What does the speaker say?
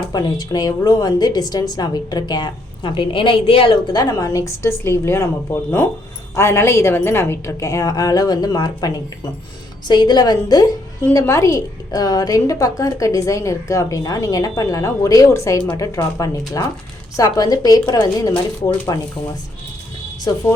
பண்ணி வச்சுக்கணும், எவ்வளோ வந்து டிஸ்டன்ஸ் நான் விட்டுருக்கேன் அப்படின்னு. ஏன்னா இதே அளவுக்கு தான் நம்ம நெக்ஸ்ட்டு ஸ்லீவ்லேயும் நம்ம போடணும். அதனால் இதை வந்து நான் விட்டுருக்கேன், அளவு வந்து மார்க் பண்ணிக்கிட்டுக்கணும். ஸோ இதில் வந்து இந்த மாதிரி ரெண்டு பக்கம் இருக்க டிசைன் இருக்குது அப்படின்னா நீங்கள் என்ன பண்ணலான்னா ஒரே ஒரு சைடு மட்டும் ட்ரா பண்ணிக்கலாம். ஸோ அப்போ வந்து பேப்பரை வந்து இந்த மாதிரி ஃபோல்ட் பண்ணிக்கோங்க. So fold